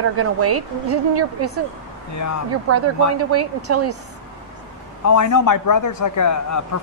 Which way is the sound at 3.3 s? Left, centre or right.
Right.